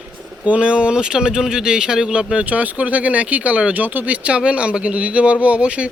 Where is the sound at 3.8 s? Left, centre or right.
Right.